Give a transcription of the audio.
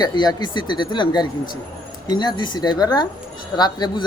ইয়া কিস্তিতে তুলে আমি গাড়ি কিনছি, কিনা দিছি ড্রাইভাররা রাত্রে বুঝা।